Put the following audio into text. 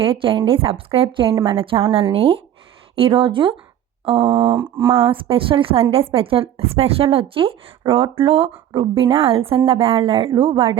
Share చేయండి, subscribe చేయండి మన ఛానల్ని. ఈరోజు మా special Sunday special వచ్చి రోట్లో రుబ్బిన అలసంద బ్యాళ్ళు.